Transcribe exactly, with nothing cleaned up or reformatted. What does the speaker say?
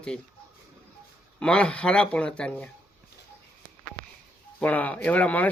માણસ હારા પણ હતા ત્યાં, પણ એવડા માણસ.